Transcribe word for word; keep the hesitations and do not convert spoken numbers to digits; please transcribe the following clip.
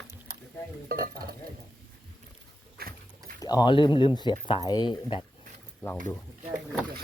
อ๋อ ลืมลืมเสียบสายแบต ลองดู แจ้งลืมเสียบ